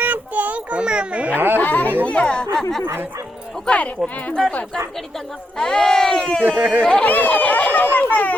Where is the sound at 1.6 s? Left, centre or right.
Left.